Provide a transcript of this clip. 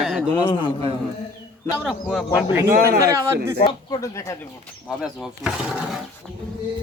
দোমাস না হালকা। আমরা আবার সব করে দেখা দেবো। ভাবে আছে সব।